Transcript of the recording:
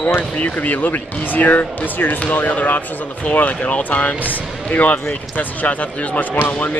Scoring for you could be a little bit easier this year, just with all the other options on the floor, like at all times. Maybe you don't have as many contested shots, have to do as much one-on-one.